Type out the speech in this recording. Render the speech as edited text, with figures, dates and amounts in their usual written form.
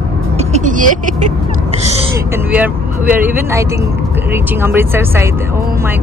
Yeah. And we are even, I think, reaching Amritsar side. Oh my.